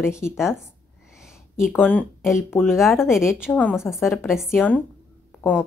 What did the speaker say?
Orejitas y con el pulgar derecho vamos a hacer presión como